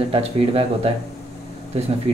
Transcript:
Touch feedback होता है, तो इसमें।